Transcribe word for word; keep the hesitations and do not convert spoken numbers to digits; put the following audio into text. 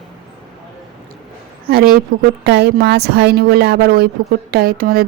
আর এই পুকুরটায় মাছ হয়নি বলে আবার ওই পুকুরটায় তোমাদের।